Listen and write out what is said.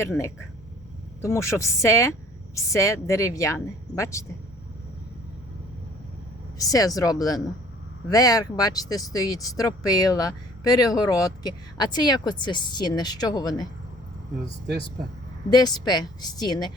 Сірник. Тому що все дерев'яне. Бачите? Все зроблено. Верх, бачите, стоїть, стропила, перегородки. А це як оце стіни? З чого вони? З ДСП. ДСП стіни.